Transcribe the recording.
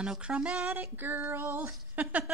Monochromatic girl.